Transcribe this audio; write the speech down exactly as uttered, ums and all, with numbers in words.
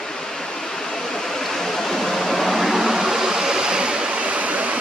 (no speech)